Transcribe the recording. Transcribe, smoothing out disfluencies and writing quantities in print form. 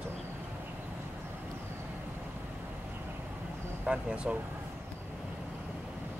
丹田收。